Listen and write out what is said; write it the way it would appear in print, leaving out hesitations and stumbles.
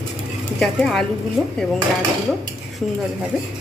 যাতে আলুগুলো এবং ডালগুলো সুন্দরভাবে।